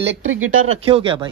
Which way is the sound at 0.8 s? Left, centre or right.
Centre.